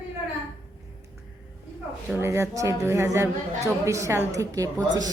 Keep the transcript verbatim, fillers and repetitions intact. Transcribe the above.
চলে যাচ্ছে দুই হাজার চব্বিশ সাল থেকে পঁচিশ।